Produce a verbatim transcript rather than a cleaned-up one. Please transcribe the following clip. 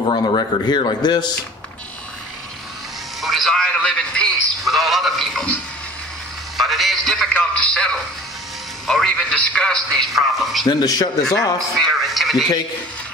On the record here like this. Who desire to live in peace with all other peoples. But it is difficult to settle or even discuss these problems. Then to shut this off, you take